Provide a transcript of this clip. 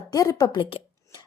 Republic.